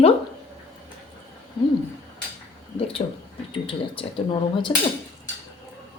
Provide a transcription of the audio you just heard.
দেখছো একটু উঠে যাচ্ছে, এত নরম হয়েছে তো।